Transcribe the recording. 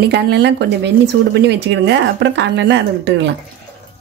காணலாம் கொஞ்சம் வெந்நி சூடு பண்ணி வச்சுக்கிடுங்க. அப்புறம் காணலன்னா அதை விட்டுடலாம்.